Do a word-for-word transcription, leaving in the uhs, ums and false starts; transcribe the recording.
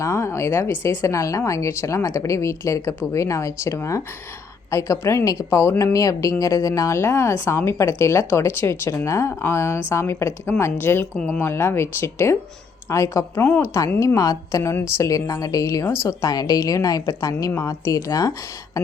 ஏதாவது விசேஷ நாள்னால் வாங்கி வச்சிடலாம். மற்றபடி வீட்டில் இருக்க பூவே நான் வச்சுருவேன். அதுக்கப்புறம் இன்றைக்கி பௌர்ணமி அப்படிங்கிறதுனால சாமி படத்தையெல்லாம் தொடச்சி வச்சுருந்தேன். சாமி படத்துக்கு மஞ்சள் குங்குமம்லாம் வச்சுட்டு அதுக்கப்புறம் தண்ணி மாற்றணும்னு சொல்லியிருந்தாங்க டெய்லியும். ஸோ the டெய்லியும் நான் இப்போ தண்ணி மாற்றிடுறேன்.